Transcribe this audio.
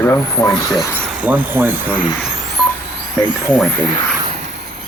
0.6, 1.3, 8.8.